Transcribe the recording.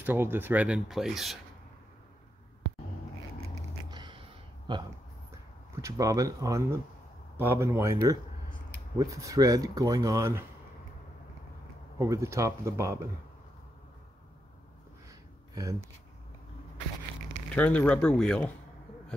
To hold the thread in place. Put your bobbin on the bobbin winder with the thread going on over the top of the bobbin. And turn the rubber wheel.